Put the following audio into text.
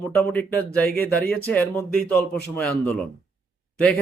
মোটামুটি একটা জায়গায় দাঁড়িয়েছে, এর মধ্যেই তো অল্প সময় আন্দোলন। তো।